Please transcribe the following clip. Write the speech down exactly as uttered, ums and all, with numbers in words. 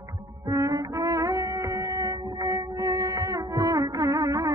(no speech)